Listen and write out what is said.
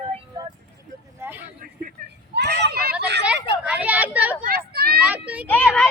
আমাদেরকে।